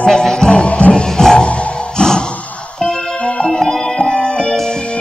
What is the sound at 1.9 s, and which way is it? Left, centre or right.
Music, left.